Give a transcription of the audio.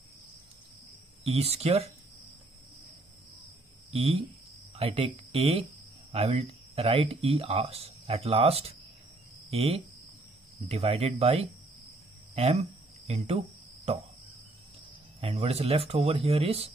E square, E, I take A, I will write E at last, A divided by M into tau, and what is left over here is